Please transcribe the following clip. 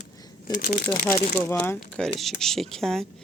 Ve burada Haribo var. Karışık şeker.